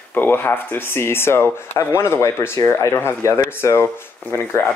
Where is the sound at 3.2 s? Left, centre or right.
Left.